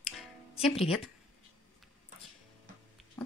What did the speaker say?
Всем привет! Вот.